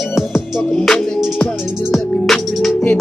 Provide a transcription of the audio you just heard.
You motherfucker better you trying to let me move in the end.